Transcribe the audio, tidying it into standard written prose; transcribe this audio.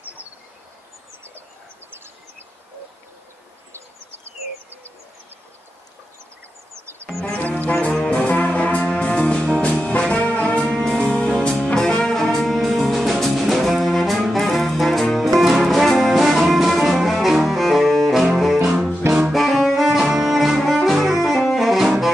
(no speech)